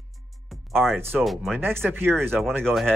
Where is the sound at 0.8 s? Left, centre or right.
Centre.